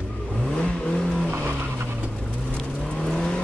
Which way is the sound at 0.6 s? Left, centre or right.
Centre.